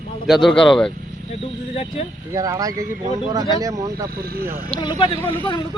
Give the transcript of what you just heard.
যা দরকার হবে। ডুব দিতে যাচ্ছে। ঠিক আছে, 2.5 কেজি বন করা খাইলে মনটা ফুর্তি হয়। গোপাল লুকাচ্ছে, গোপাল লুকা।